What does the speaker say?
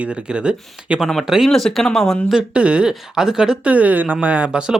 இருக்கிறது. இப்போ நம்ம ட்ரெயினில் சிக்கனமாக வந்துட்டு அதுக்கடுத்து நம்ம பஸ்ஸில்.